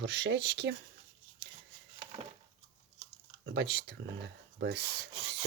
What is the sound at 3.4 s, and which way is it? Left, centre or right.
Speech, right.